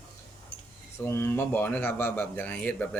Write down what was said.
ส่งมาบอกนะครับว่าแบบอยากให้เฮ็ดแบบใด